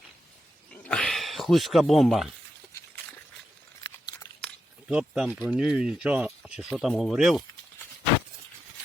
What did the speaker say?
Хустська бомба. Хто б там про нього нічого, чи що там говорив.